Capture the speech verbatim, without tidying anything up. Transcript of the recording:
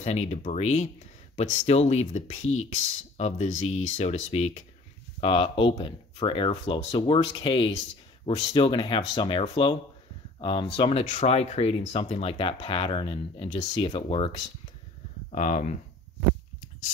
Any debris, but still leave the peaks of the Z, so to speak, uh, open for airflow. So worst case, we're still gonna have some airflow. Um, so I'm gonna try creating something like that pattern and, and just see if it works. Um,